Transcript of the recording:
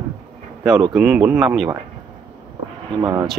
Theo độ cứng 4 năm như vậy. Nhưng mà chỉ.